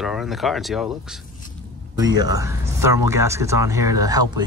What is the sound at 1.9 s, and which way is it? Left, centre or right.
Speech, centre.